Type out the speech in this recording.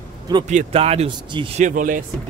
Proprietários de Chevrolet SD.